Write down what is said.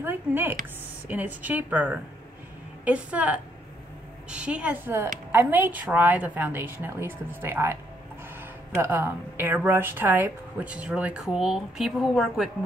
Like NYX, and it's cheaper. It's the, she has the, I may try the foundation at least because it's the airbrush type, which is really cool. People who work with